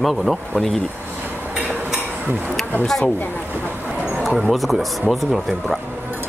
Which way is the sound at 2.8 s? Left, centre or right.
Centre.